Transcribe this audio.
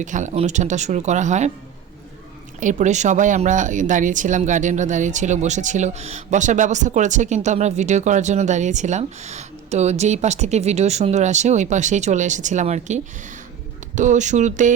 খেলা অনুষ্ঠানটা শুরু করা হয়। এরপরে সবাই আমরা দাঁড়িয়েছিলাম, গার্ডিয়ানরা দাঁড়িয়েছিল, বসেছিল, বসার ব্যবস্থা করেছে, কিন্তু আমরা ভিডিও করার জন্য দাঁড়িয়েছিলাম। তো যেই পাশ থেকে ভিডিও সুন্দর আসে ওই পাশেই চলে এসেছিলাম আর কি। তো শুরুতে।